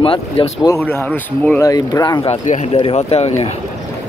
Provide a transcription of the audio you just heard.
Jam 10 udah harus mulai berangkat ya dari hotelnya.